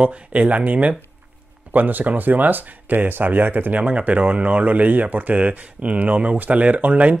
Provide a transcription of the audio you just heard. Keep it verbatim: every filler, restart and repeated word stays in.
El anime cuando se conoció más, que sabía que tenía manga, pero no lo leía porque no me gusta leer online.